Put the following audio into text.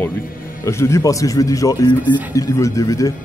Lui. Je le dis parce que je lui ai dit genre, il veut le DVD.